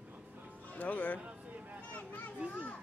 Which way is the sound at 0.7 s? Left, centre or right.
Left.